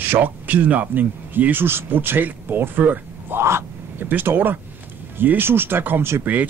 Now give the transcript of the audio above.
Chok-kidnapning. Jesus brutalt bortført. Hvad? Ja, det står der. Jesus, der kom tilbage.